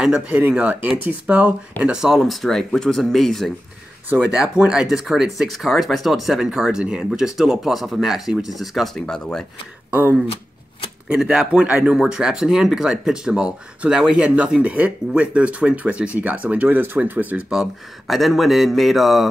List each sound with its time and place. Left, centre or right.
0.3 s speech: right
2.0 s speech: centre
4.3 s a man's voice: centre
8.9 s speech: centre
9.8 s speech: right
11.1 s a man's voice: centre
12.0 s a man's voice: centre; by 17.4 s right
17.5 s speech: centre